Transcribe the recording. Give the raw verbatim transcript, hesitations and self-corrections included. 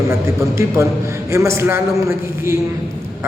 At tipon-tipon, eh mas lalong nagiging.